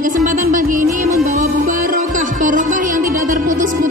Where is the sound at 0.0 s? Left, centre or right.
Right.